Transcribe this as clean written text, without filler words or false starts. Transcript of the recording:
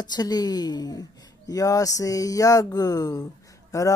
मछली, य से यज्ञ।